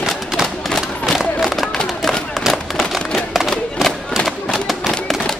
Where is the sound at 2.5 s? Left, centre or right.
Centre.